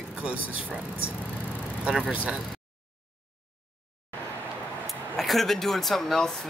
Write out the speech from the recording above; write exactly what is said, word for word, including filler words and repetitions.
Closest friends. one hundred percent. I could have been doing something else.